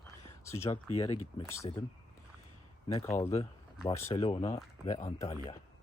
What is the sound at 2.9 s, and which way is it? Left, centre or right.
Speech, centre.